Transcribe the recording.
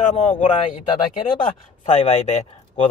らもご覧いただければ幸いでございます。